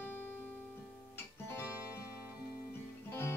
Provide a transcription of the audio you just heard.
(no speech)